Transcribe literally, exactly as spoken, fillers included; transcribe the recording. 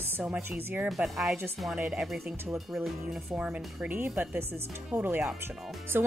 So much easier, but I just wanted everything to look really uniform and pretty, but this is totally optional. So.